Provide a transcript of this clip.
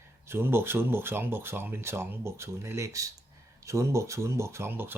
0บวก0บวก2บวก2เป็น2บวก0ได้เลข0บวก0บวก2บวก